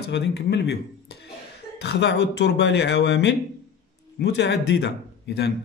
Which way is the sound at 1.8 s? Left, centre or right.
Left.